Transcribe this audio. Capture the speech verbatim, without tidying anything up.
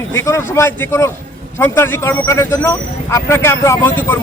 যে কোনো সময় যে কোনো সন্ত্রাসী কর্মকাণ্ডের জন্য আপনাকে আমরা অবহিত করব।